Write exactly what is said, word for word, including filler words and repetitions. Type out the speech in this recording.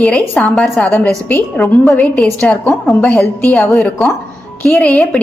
கீரை சாம்பார் சாதம் ரெசிபி ரொம்பவே டேஸ்ட்டாக இருக்கும், ரொம்ப ஹெல்த்தியாகவும் இருக்கும். கீரையே பிடி.